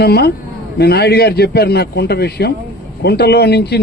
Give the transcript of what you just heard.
అమ్మా, మీ నాయుడు గారు చెప్పారు నాకు కుంట విషయం. కుంటలో నుంచి.